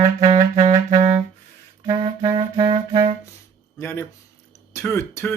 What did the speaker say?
Yani tü tü.